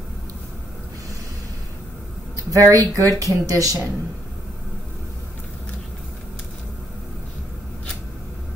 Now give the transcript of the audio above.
Very good condition.